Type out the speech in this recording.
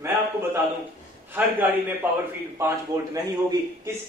मैं आपको बता दूं, हर गाड़ी में power feed 5 volt नहीं होगी। किस